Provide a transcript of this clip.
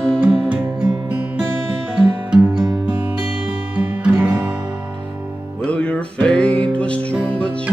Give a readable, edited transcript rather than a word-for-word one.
Well, your faith was strong, but